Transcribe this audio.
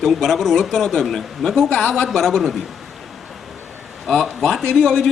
તો હું બરાબર ઓળખતો નહોતો એમને. મેં કહ્યું કે આ વાત બરાબર નથી. વાત એવી હોવી જોઈએ.